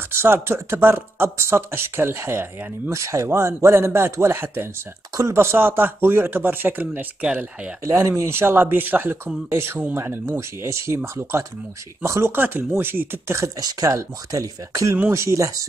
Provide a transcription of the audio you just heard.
باختصار تعتبر أبسط أشكال الحياة، يعني مش حيوان ولا نبات ولا حتى إنسان، بكل بساطة هو يعتبر شكل من أشكال الحياة. الأنمي إن شاء الله بيشرح لكم إيش هو معنى الموشي، إيش هي مخلوقات الموشي. مخلوقات الموشي تتخذ أشكال مختلفة، كل موشي له.